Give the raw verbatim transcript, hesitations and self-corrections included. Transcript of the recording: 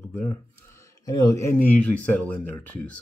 There. And, and they usually settle in there too. So.